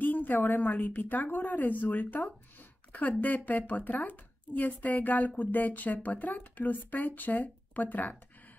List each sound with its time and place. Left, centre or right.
0.0 s a woman's voice: left